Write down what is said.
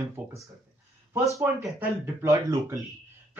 Focus करते हैं। First point कहता है डिप्लॉयड लोकली।